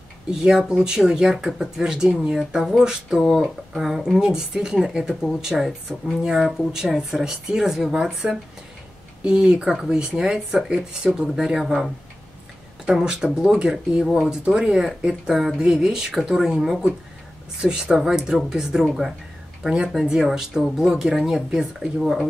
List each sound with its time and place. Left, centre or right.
0.3 s speech: centre
3.2 s speech: centre
11.6 s speech: centre
12.9 s speech: centre